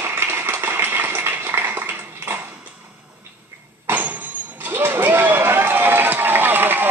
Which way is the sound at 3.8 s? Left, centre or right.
Right.